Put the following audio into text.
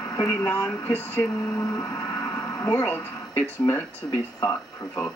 Pretty non-Christian world. It's meant to be thought-provoking.